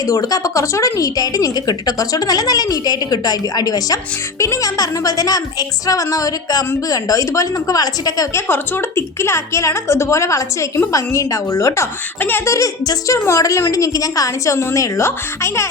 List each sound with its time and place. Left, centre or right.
0.0 s a woman's voice: left
8.3 s a woman's voice: left